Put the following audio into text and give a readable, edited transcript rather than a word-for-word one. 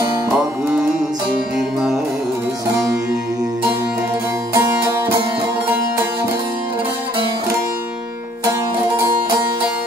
Ağız girmez mi?